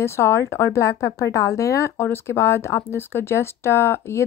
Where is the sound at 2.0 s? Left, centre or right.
Left.